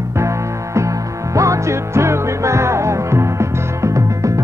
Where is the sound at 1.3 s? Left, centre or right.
Right.